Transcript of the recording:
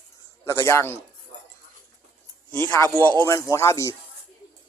แล้วก็ย่าง หีทาบัวโอแมนหัวทาบี